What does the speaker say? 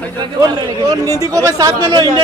और निधि को भी साथ में लो।